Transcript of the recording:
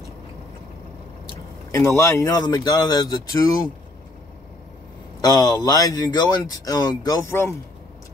In the line, you know how the McDonald's has the two lines you can go and go from?